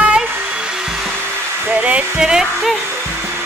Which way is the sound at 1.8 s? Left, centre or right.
Centre.